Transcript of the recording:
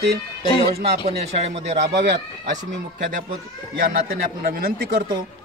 त्या योजना आपण या शाळेमध्ये राबवाव्यात अशी मी मुख्याध्यापक या नात्याने आपल्याला विनंती करतो.